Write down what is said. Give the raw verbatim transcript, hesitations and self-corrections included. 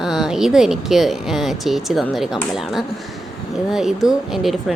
ഇതെനിക്ക് ചേച്ചി തന്നൊരു കമ്മലാണ്. ഇത് ഇത് എന്റെ ഒരു ഫ്രണ്ട്.